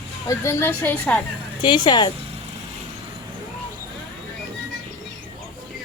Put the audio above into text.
ওই জন্য সেই স্বাদ। সেই স্বাদ।